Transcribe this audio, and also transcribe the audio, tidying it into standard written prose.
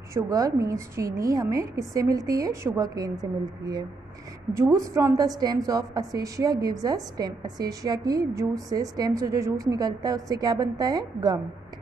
Sugar means चीनी हमें किससे मिलती है? शुगर केन से मिलती है। Juice from the stems of acacia gives a stem. Acacia की जूस से, स्टेम से जो जूस निकलता है उससे क्या बनता है? गम।